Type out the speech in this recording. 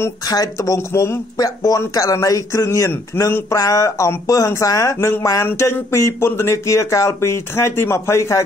ខេត្តត្បូងឃ្មុំ ពាក់ព័ន្ធករណីគ្រឿងញៀន និងប្រើអំពើហិង្សា និងបានចេញពីពន្ធនាគារកាលពីថ្ងៃទី20ខែ